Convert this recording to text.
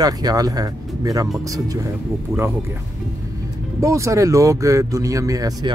ख्याल है मेरा मकसद जो है वो पूरा हो गया। बहुत सारे लोग दुनिया में ऐसे।